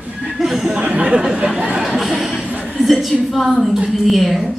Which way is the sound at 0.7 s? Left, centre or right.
Right.